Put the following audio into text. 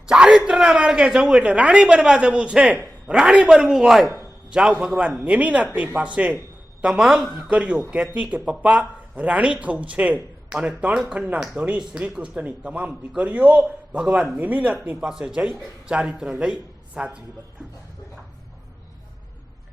ચારિત્રના માર્ગે જવું એટલે રાણી બનવા જવું છે. રાણી બનવું હોય, જાઓ ભગવાન નેમિનાથની પાસે. તમામ દીકરીઓ કહેતી કે પપ્પા, રાણી થવું છે. અને ત્રણ ખંડના ધણી શ્રી કૃષ્ણની તમામ દીકરીઓ ભગવાન નેમિનાથની પાસે જઈ ચારિત્ર લઈ સાધ્વી બનતા.